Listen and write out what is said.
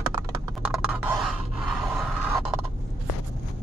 (no speech)